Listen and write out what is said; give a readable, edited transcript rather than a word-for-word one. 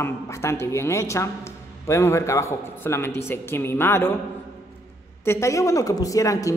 Bastante bien hecha. Podemos ver que abajo solamente dice Kimimaro. Te estaría bueno que pusieran